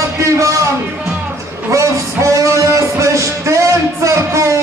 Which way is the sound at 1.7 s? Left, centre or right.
Right.